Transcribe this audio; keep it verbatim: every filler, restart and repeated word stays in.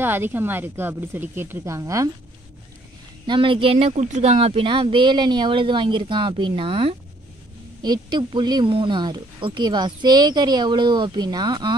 அதிகமாக இருக்குது அப்படின்னு சொல்லி கேட்டிருக்காங்க. நம்மளுக்கு என்ன கொடுத்துருக்காங்க அப்படின்னா வேலன் எவ்வளவு வாங்கியிருக்கான் அப்படின்னா எட்டு புள்ளி மூணு ஆறு. ஓகேவா? சேகர் எவ்வளவு அப்படின்னா.